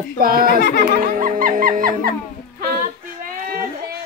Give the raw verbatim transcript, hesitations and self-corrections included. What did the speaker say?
Pastel. Happy birthday.